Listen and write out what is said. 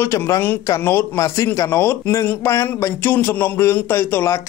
ចម្រឹងកាណូតម៉ាស៊ីនកាណូត និងបានបញ្ជូនសំណុំរឿងទៅតុលា